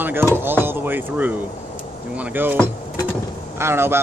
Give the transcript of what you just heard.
Want to go all the way through. You want to go, I don't know, about